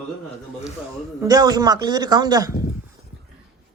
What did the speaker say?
द्या उशी माकली तरी खाऊन द्या.